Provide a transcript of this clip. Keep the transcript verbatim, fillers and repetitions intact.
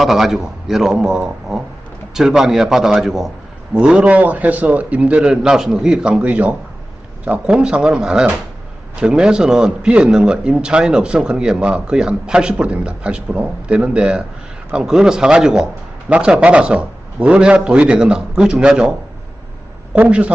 받아가지고 예로 뭐 어? 절반 이하 받아가지고 뭐로 해서 임대를 나올 수 있는 그게 관건이죠. 자, 공상가는 많아요. 경매에서는 비어 있는 거 임차인 없음 그런 게 막 거의 한 팔십 퍼센트 됩니다. 팔십 퍼센트 되는데 그럼 그거를 사가지고 낙찰 받아서 뭘 해야 돈이 되겠나, 그게 중요하죠. 공실상.